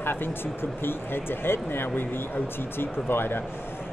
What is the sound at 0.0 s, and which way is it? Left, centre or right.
Speech, left.